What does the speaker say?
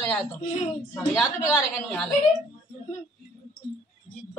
जाए तो भग जाते बेकार है नहीं हाल।